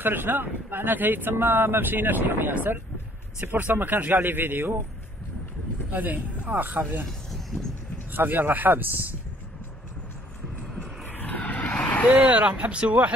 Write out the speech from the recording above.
خرجنا معناتها يتسمى ما مشيناش اليوم ياسر، c'est pour ça ما كانش كاع les vidéos. هذه خافير راه حابس، إيه راهم حبسوا واحد.